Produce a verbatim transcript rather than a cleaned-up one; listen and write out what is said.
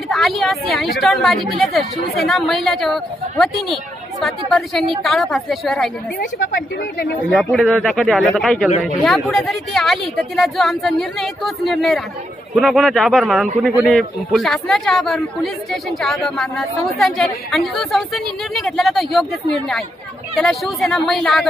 आली असली आणि स्टंटबाजी केली तर शिवसेना महिलाच्या वतीने स्वाती परदेश यांनी काळं फासल्याशिवाय राहिले नाही. यापुढे जर त्या कधी आल्या तर काय केलं जाईल? यापुढे जरी ती आली तर तिला जो आमचा निर्णय आहे तोच निर्णय राहणार. कुणा कोणाचे आभार माना, कुणी कुणी पोलीस शासनाचे आभार, पोलीस स्टेशनचे आभार मानणार, संस्थांचे, आणि जो संस्थांनी निर्णय घेतलेला तो योग्यच निर्णय आहे, त्याला शिवसेना महिला आघाडी.